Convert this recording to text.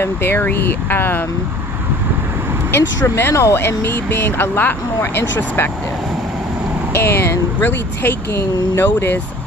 Been very instrumental in me being a lot more introspective and really taking notice.